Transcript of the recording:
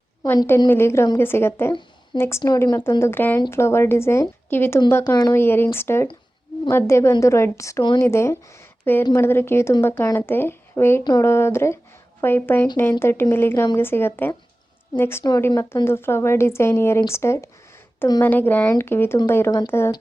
110 ಮಿಲಿಗ್ರಾಮ್ಗೆ ಸಿಗುತ್ತೆ. ನೆಕ್ಸ್ಟ್ ನೋಡಿ, ಮತ್ತೊಂದು grand flower design, ಕಿವಿ ತುಂಬ ಕಾಣೋ ಇಯರಿಂಗ್ ಸ್ಟಡ್. ಮಧ್ಯೆ ಬಂದು ರೆಡ್ ಸ್ಟೋನ್ ಇದೆ. ವೇರ್ ಮಾಡಿದ್ರೆ ಕಿವಿ ತುಂಬ ಕಾಣುತ್ತೆ. ವೆಯ್ಟ್ ನೋಡೋದಾದರೆ 5.930 ಮಿಲಿಗ್ರಾಮ್ಗೆ ಸಿಗುತ್ತೆ. ನೆಕ್ಸ್ಟ್ ನೋಡಿ, ಮತ್ತೊಂದು flower design earring stud, ತುಂಬಾ ಗ್ರ್ಯಾಂಡ್, ಕಿವಿ ತುಂಬ ಇರುವಂಥ.